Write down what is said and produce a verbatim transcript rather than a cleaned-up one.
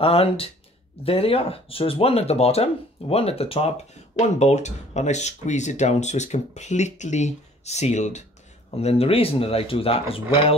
And there they are. So there's one at the bottom, one at the top, one bolt, and I squeeze it down so it's completely sealed. And then the reason that I do that as well